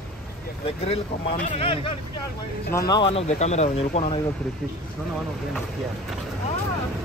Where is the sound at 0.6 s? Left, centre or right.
Centre.